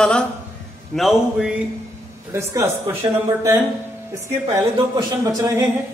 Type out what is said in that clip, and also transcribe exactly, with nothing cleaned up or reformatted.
Now we discuss question number ten. इसके पहले दो क्वेश्चन बच रहे हैं।